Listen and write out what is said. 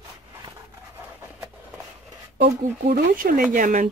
O cucurucho le llaman.